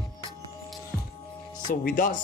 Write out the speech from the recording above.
So without